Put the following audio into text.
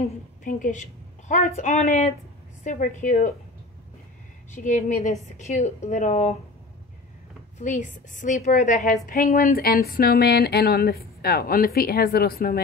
Pinkish hearts on it. Super cute. She gave me this cute little fleece sleeper that has penguins and snowmen, and on the feet has little snowmen.